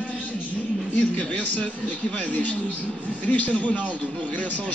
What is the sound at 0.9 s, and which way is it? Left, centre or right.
Speech, left.